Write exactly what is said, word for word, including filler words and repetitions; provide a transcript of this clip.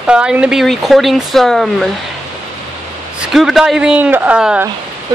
Uh, I'm gonna be recording some scuba diving, uh,